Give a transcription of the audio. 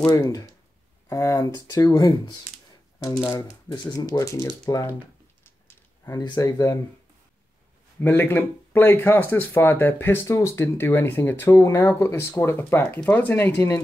Wound. And 2 wounds. Oh no, this isn't working as planned. And you save them. Malignant Bladecasters fired their pistols, didn't do anything at all. Now I've got this squad at the back. If I was in 18-inch